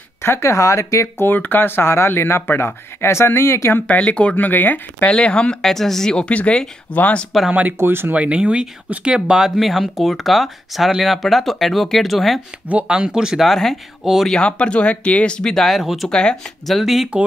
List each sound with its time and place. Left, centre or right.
0.2 s speech: left
1.0 s speech: left
3.8 s speech: left
4.5 s speech: left
5.1 s speech: centre
7.7 s speech: right
8.1 s speech: centre
12.6 s speech: centre
13.5 s speech: centre
14.3 s speech: centre
15.5 s speech: centre
16.1 s speech: centre
16.6 s speech: centre